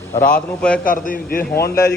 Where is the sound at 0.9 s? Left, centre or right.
Left.